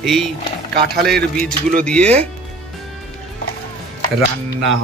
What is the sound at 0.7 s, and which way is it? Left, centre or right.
Speech, right.